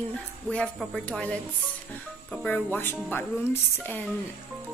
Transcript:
We have proper toilets, proper wash bathrooms, and